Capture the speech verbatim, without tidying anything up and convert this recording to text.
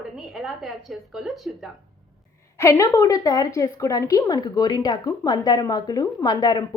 పౌడర్ని ఎలా తయారు చేసుకోవాలో చూద్దాం. హెన్నా పౌడర్ తయారు చేసుకోవడానికి మనకు గోరింటాకు, మందారం ఆకులు, మందారం.